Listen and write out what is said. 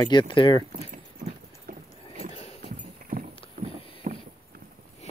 I get there.